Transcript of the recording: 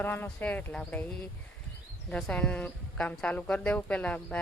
કરવાનું છે, એટલે આપણે એ રસોઈનું કામ ચાલુ કરી દેવું પહેલાં.